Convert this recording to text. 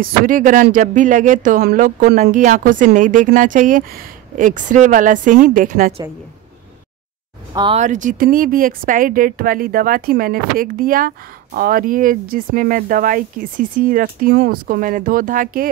सूर्य ग्रहण जब भी लगे तो हम लोग को नंगी आंखों से नहीं देखना चाहिए, एक्सरे वाला से ही देखना चाहिए। और जितनी भी एक्सपायरी डेट वाली दवा थी मैंने फेंक दिया, और ये जिसमें मैं दवाई की शीशी रखती हूँ उसको मैंने धो धा के।